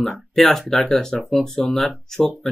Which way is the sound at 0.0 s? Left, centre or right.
Centre.